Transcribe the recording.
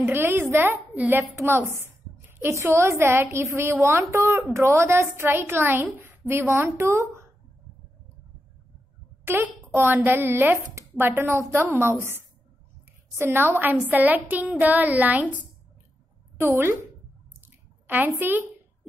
Release the left mouse. It shows that if we want to draw the straight line, we want to click on the left button of the mouse. So now I'm selecting the lines tool and see,